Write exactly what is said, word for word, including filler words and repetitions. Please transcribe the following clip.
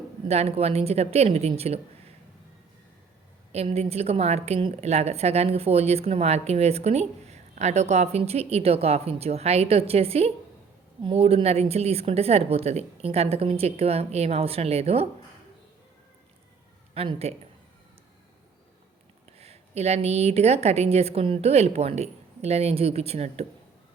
దానికి one inch కప్పితే ఎనిమిది ఇంచులు. ఎనిమిది ఇంచులకు మార్కింగ్ ఇలాగ సగానికి ఫోల్డ్ చేసుకుని మార్కింగ్ వేసుకుని అటు ఒక హాఫ్ ఇంచు, ఇటు ఒక half inch. Height వచ్చేసి మూడున్నర ఇంచులు తీసుకుంటే సరిపోతుంది. ఇంకా అంతకు మించి ఎక్కువ ఏం అవసరం లేదు, అంతే. ఇలా నీట్గా కటింగ్ చేసుకుంటూ వెళ్ళిపోండి, ఇలా నేను చూపించినట్టు.